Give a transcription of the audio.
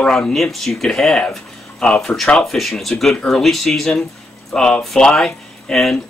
Around nymphs you could have for trout fishing. It's a good early season fly, and